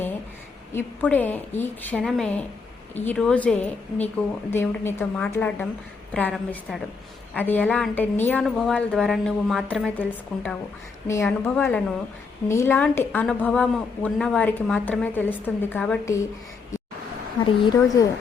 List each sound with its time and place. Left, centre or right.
0.7 s a woman's voice: centre
17.4 s a woman's voice: centre